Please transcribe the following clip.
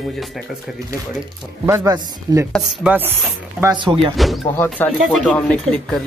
मुझे स्नैकर्स खरीदने पड़े। बस बस ले, बस बस बस हो गया। तो बहुत सारी फोटो हमने क्लिक कर।